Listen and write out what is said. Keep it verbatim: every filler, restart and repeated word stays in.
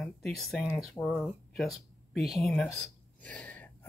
These things were just behemoths.